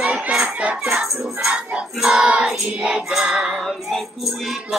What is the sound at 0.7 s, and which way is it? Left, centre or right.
Music, centre.